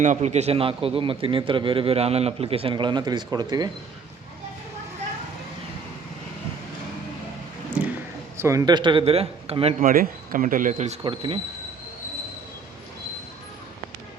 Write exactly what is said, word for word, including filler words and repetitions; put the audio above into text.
Application ಹಾಕೋದು ಮತ್ತು ಇನ್ನಿತರ ಬೇರೆ ಬೇರೆ ಆನ್ಲೈನ್ ಅಪ್ಲಿಕೇಶನ್ಗಳನ್ನು ತಿಳಿಸ್ಕೊಡ್ತೀವಿ. ಸೊ ಇಂಟ್ರೆಸ್ಟೆಡ್ ಇದ್ದರೆ ಕಮೆಂಟ್ ಮಾಡಿ, ಕಮೆಂಟಲ್ಲಿ ತಿಳಿಸ್ಕೊಡ್ತೀನಿ.